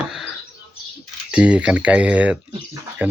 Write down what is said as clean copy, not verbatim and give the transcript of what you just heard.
ที่กรรไกร